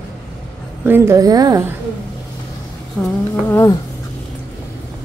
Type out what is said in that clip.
Lên tới hả? À.